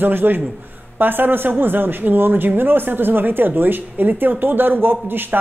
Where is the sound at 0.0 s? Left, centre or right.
Right.